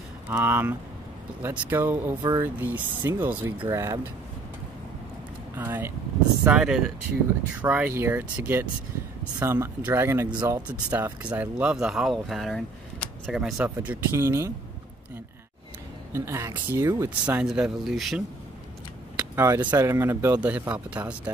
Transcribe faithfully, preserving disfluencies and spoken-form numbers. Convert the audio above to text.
Um, let's go over the singles we grabbed. I decided to try here to get some Dragon Exalted stuff because I love the holo pattern. So I got myself a Dratini and an Axew with Signs of Evolution. Oh, I decided I'm going to build the Hippopotas deck.